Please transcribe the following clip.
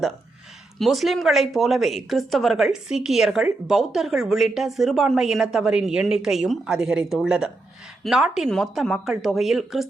முஸ்லிம்களைப் போலவே கிறிஸ்தவர்கள், சீக்கியர்கள், பௌத்தர்கள் உள்ளிட்ட சிறுபான்மை இனத்தவரின் எண்ணிக்கையும் அதிகரித்துள்ளது. நாட்டின் மொத்த மக்கள் தொகையில்.